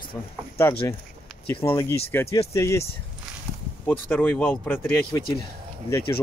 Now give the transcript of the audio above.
Также технологическое отверстие есть под второй вал протряхиватель для